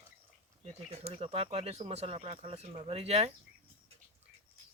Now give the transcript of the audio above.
જેથી કે થોડીક પાકવા દેશું, મસાલો આપણા આખા લસણમાં ભરી જાય.